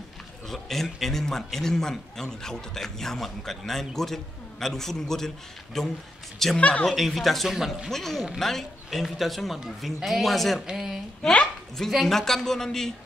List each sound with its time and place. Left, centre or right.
0.5 s speech: centre
6.6 s speech: left
6.9 s speech: centre
7.9 s speech: centre
11.2 s speech: centre